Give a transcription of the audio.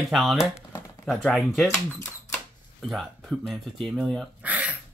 Calendar. Got Dragon Kid. We got Poop Man 58 million.